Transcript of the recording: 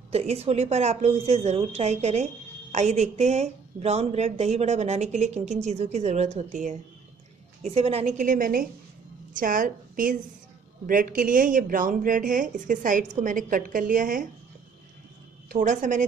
तो इस होली पर आप लोग इसे ज़रूर ट्राई करें। आइए देखते हैं ब्राउन ब्रेड दही बड़ा बनाने के लिए किन किन चीज़ों की ज़रूरत होती है। इसे बनाने के लिए मैंने 4 पीस ब्रेड के लिए, ये ब्राउन ब्रेड है, इसके साइड्स को मैंने कट कर लिया है। थोड़ा सा मैंने